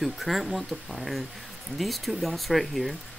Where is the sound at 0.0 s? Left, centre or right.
Centre.